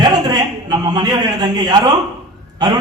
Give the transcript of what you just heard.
ತೆರೆದ್ರೆ ನಮ್ಮ ಮನೆಯವರು ಹೇಳ್ದಂಗೆ ಯಾರು? ಅರುಣ್.